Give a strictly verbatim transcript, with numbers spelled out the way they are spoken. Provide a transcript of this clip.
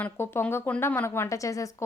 మనకు పొంగకుండా మనకు వంట చేసేసుకో.